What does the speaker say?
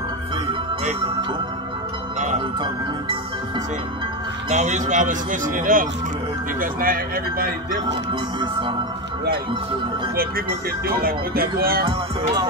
8, 9, 10. Now here's why I was switching it up, because not everybody different. Like what people can do, like with that bar.